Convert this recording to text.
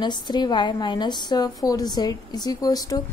Three y minus four z is equals to.